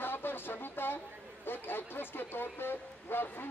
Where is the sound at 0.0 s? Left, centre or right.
Left.